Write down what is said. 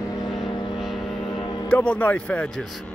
Double knife edges.